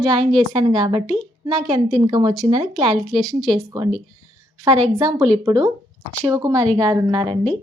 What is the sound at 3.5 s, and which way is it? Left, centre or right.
Speech, centre.